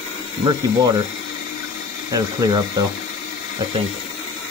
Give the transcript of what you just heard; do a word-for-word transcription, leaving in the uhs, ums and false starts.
Murky water. That'll clear up though, I think.